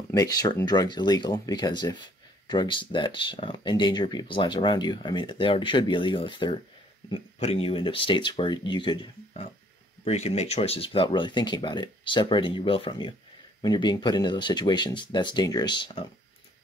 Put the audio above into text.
Make certain drugs illegal, because if drugs that endanger people's lives around you, I mean, they already should be illegal if they're putting you into states where you could make choices without really thinking about it, separating your will from you. When you're being put into those situations, that's dangerous.